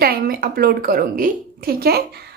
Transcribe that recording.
Time में upload करूँगी, ठीक है।